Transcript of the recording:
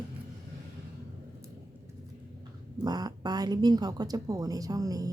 ปลายริบบิ้นเขาก็จะโผล่ในช่องนี้